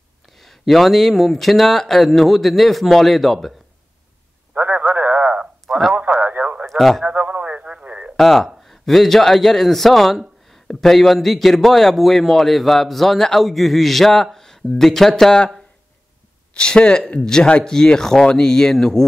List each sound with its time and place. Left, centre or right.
0.3 s a man's voice: centre
4.6 s radio: right
6.7 s speech: centre
7.1 s radio: right
8.2 s a man's voice: centre
16.5 s speech: centre